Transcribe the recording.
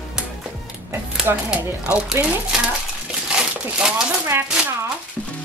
Let's go ahead and open it up. Take all the wrapping off.